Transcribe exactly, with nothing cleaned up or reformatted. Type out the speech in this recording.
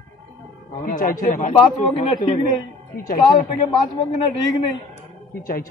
কি চাইছেন এখন? বাঁচবো কিনা ঠিক নেই। কি চাইছেন? কাল থেকে বাঁচবো কিনা ঠিক নেই। কি চাইছেন?